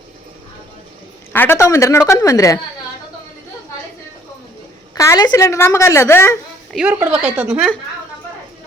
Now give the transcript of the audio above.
Auto ತೊಗೊಂಬಂದ್ರೆ, ನಡ್ಕೊಂತ ಬಂದ್ರೆ? ಖಾಲಿ cylinder ನಮಗಲ್ಲ ಅದು, ಇವ್ರು ಕೊಡ್ಬೇಕಾಯ್ತದ. ಹಾಂ.